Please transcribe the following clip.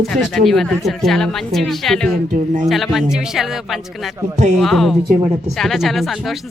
చాలా ధన్యవాదాలు సార్. చాలా మంచి విషయాలు పంచుకున్నారు. 35వ విజయవాడ పుస్తక చాలా చాలా సంతోషం.